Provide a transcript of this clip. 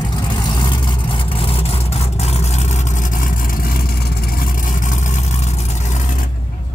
(no speech)